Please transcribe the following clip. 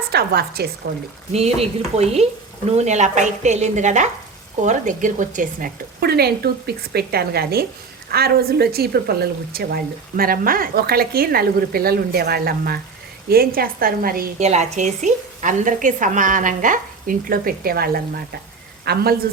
Stove off చేసుకోండి. నీరు ఎగిరిపోయి నూనె ఇలా పైకి తేలింది కదా, కూర దగ్గరికి వచ్చేసినట్టు. ఇప్పుడు నేను టూత్ పిక్స్ పెట్టాను, కానీ ఆ రోజుల్లో చీపురు పుల్లలు గుచ్చేవాళ్ళు. మరమ్మ ఒకళ్ళకి నలుగురు పిల్లలు ఉండేవాళ్ళమ్మ. ఏం చేస్తారు మరి? ఇలా చేసి అందరికీ సమానంగా ఇంట్లో పెట్టేవాళ్ళు అనమాట. అమ్మలు.